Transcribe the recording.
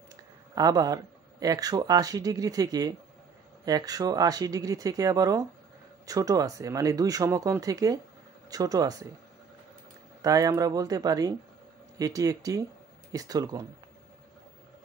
আবার 180 ডিগ্রি থেকে আবারও ছোট আছে, মানে দুই সমকোণ থেকে ছোট আছে। তাই আমরা বলতে পারি এটি একটি স্থূলকোণ।